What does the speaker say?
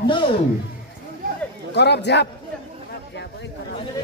9। करब झ्याप।